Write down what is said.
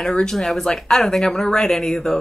And originally I was like, I don't think I'm gonna write any of those.